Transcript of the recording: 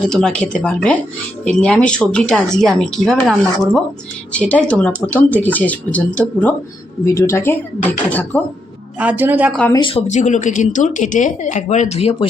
তোমরা খেতে পারবে। এই নিরামিষ সবজিটা আজকে আমি কিভাবে রান্না করব সেটাই তোমরা প্রথম থেকে শেষ পর্যন্ত পুরো ভিডিওটাকে দেখতে থাকো। তার জন্য দেখো আমি সবজিগুলোকে কিন্তু কেটে একবারে ধুয়ে।